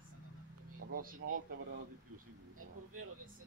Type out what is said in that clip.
La prossima volta verranno di più, sicuro. È pur vero che se